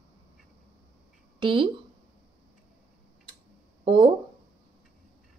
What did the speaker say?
T O.